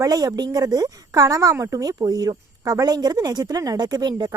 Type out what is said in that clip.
கவலை அப்படிங்கிறது கனவா மட்டுமே போயிடும். கவலைங்கிறது நிஜத்துல நடக்கவே.